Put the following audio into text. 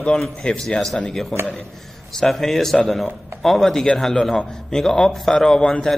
حفظی هستن دیگه، خوندنی. صفحه 109. آب و دیگر حلال ها. می‌گه آب فراوانترین.